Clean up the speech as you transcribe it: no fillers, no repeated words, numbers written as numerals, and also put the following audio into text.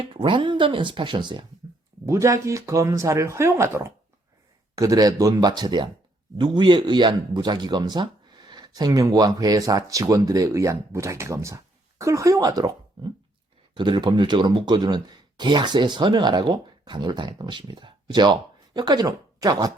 Random inspections야. 무작위 검사를 허용하도록 그들의 논밭에 대한 누구에 의한 무작위 검사? 생명공학 회사 직원들에 의한 무작위 검사. 그걸 허용하도록 그들을 법률적으로 묶어주는 계약서에 서명하라고 강요를 당했던 것입니다. 그죠? 여기까지는 쫙 왔다.